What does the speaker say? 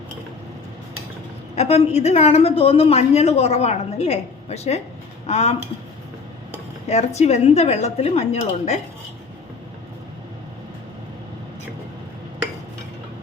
അപ്പം ഇത് കാണുമ്പോൾ തോന്നും മഞ്ഞൾ കുറവാണെന്നല്ലേ, പക്ഷേ ആ ഇറച്ചി വെന്ത വെള്ളത്തിൽ മഞ്ഞളുണ്ട്.